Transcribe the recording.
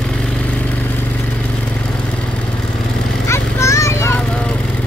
I got it.